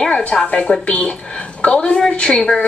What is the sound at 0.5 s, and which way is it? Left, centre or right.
A woman's voice, left.